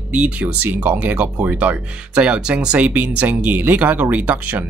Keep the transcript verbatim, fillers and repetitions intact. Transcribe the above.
呢條線講嘅一個配對，就由正四變正二，呢個係一個 reduction。